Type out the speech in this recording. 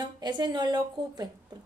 Ese no lo ocupen.